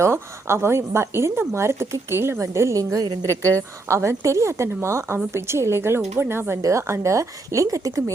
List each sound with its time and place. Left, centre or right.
0.0 s a woman's voice: right
3.8 s a woman's voice: right
6.6 s speech: right